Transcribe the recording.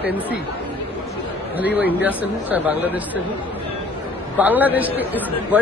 भले ही वो इंडिया से हो चाहे बांग्लादेश से हो, बांग्लादेश के इस बड़े।